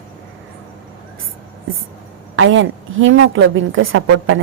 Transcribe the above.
Iron ஹீமோக்ளோபின்க்கு support பண்ணுது.